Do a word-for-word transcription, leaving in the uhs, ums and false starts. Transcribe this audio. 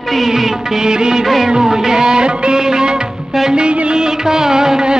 തീത്തിരികളുയർത്തിയ കളിയിൽ കാണ.